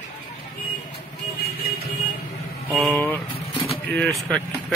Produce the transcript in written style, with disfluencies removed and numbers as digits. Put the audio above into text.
और ये इसका।